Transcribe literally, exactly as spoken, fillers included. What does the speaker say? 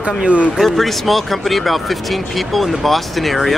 Come you We're a pretty small company, about fifteen people in the Boston area.